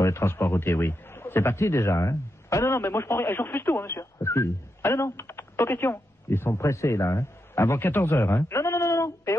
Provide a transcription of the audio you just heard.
Le transport routier, oui. C'est parti déjà, hein? Ah non, non, mais moi je prends rien, je refuse tout, hein, monsieur. Parce qu'ils Ah non, non, pas question. Ils sont pressés, là, hein? Avant 14 heures, hein? Non, non, non, non, non, non. Et